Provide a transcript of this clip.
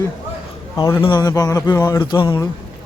അവിടെ ഉണ്ടെന്ന് പറഞ്ഞപ്പോൾ അങ്ങനെ പോയി എടുത്താൽ നമ്മൾ.